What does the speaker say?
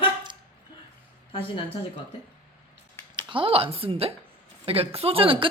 다시는 안 찾을 것 같아? 하나도 안 쓴데? 그러니까 소주는.